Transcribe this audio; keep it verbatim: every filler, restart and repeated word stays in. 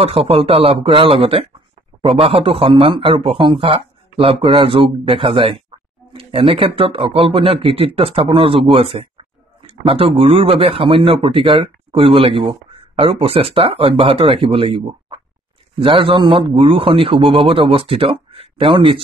সফলতা লাভ কৰাৰ লগতে প্ৰবাসতো সন্মান আৰু প্ৰশংসা লাভ কৰাৰ যোগ দেখা যায়। এনে ক্ষেত্ৰত অকল্পনীয় কৃতিত্ব স্থাপনৰ যোগো আছে। মাথো গুৰুৰ বাবে সামান্য প্ৰতিকাৰ কৰিব লাগিব আৰু প্ৰচেষ্টা অব্যাহত ৰাখিব লাগিব। যাৰ জন্মত গুৰু শনি শুভভাৱত অৱস্থিত, তেওঁৰ নিশ্চয়।